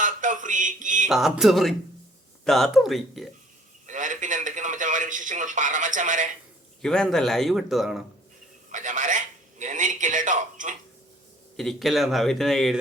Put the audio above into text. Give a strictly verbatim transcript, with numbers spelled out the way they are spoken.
താത്ത ഫ്രീക്കി. താത്ത ഫ്രീ, താത്ത ഫ്രീക്ക്. മച്ചന്മാരെ, പിന്നെ എന്തൊക്കെയാണ് മച്ചന്മാരെ വിശേഷങ്ങൾ? പറ മച്ചന്മാരെ. ഇവ എന്താ ലൈവ് ഇട്ടതാണോ? മച്ചന്മാരെ, ഇങ്ങനെ ഇരിക്കല്ലേ കേട്ടോ. ഇരിക്കല്ല, അവരിനെ.